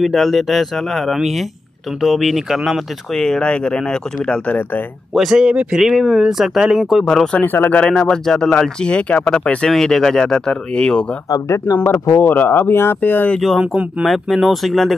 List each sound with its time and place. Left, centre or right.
0.0 s speech: centre
3.2 s speech: centre
5.1 s speech: centre
7.3 s speech: left
7.7 s speech: centre
9.7 s speech: centre
11.2 s speech: left
12.2 s speech: left
13.6 s speech: right
14.0 s speech: centre